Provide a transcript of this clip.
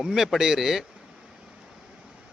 ಒಮ್ಮೆ ಪಡೆಯಿರಿ.